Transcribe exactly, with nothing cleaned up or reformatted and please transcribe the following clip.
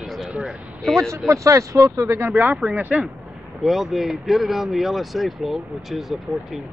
That's correct. So what's, what size floats are they gonna be offering this in? Well, they did it on the L S A float, which is a fourteen.